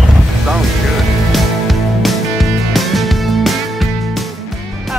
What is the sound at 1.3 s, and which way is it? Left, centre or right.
Music, centre.